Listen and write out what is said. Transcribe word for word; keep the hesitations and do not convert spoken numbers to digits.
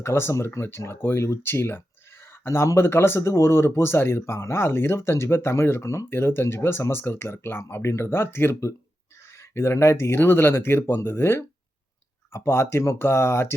கலசம் இருக்குன்னு வச்சுங்களேன் கோயில் உச்சியில். அந்த ஐம்பது கலசத்துக்கு ஒரு ஒரு பூசாரி இருப்பாங்கன்னா அதில் இருபத்தஞ்சு பேர் தமிழ் இருக்கணும், இருபத்தஞ்சு பேர் சமஸ்கிருதத்தில் இருக்கலாம் அப்படின்றது தான் தீர்ப்பு. இது ரெண்டாயிரத்தி இருபதில் அந்த தீர்ப்பு வந்தது. அப்போ அதிமுக ஆட்சி.